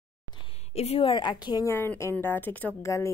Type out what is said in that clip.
If you are a Kenyan and a TikTok girl.